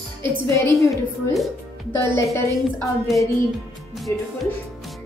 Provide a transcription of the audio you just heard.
It's very beautiful. The letterings are very beautiful.